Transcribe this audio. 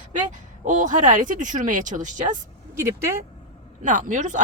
Ve o harareti düşürmeye çalışacağız. Gidip de ne yapmıyoruz?